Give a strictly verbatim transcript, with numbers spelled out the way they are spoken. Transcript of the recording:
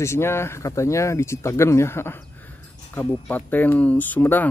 Posisinya katanya di Citagen ya, Kabupaten Sumedang.